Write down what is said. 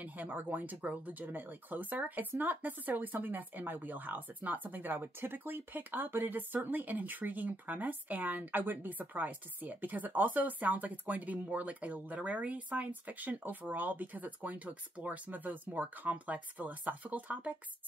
and him are going to grow legitimately closer. It's not necessarily something that's in my wheelhouse. It's not something that I would typically pick up, but it is certainly an intriguing premise, and I wouldn't be surprised to see it because it also sounds like it's going to be more like a literary science fiction overall, because it's going to explore some of those more complex philosophical topics.